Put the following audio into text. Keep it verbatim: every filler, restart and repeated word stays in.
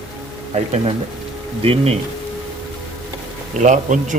అయిపోయిందండి. దీన్ని ఇలా కొంచెం.